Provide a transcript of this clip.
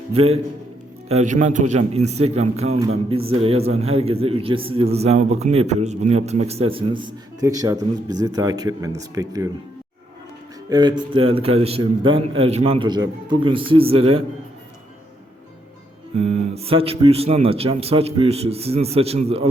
Ve Ercüment Hocam Instagram kanalından bizlere yazan herkese ücretsiz yıldızname bakımı yapıyoruz. Bunu yaptırmak isterseniz tek şartımız bizi takip etmeniz. Bekliyorum. Evet değerli kardeşlerim, ben Ercüment Hoca. Bugün sizlere saç büyüsünü anlatacağım. Saç büyüsü sizin saçınızı